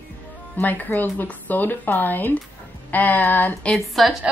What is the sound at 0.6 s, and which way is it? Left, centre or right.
A woman's voice, left.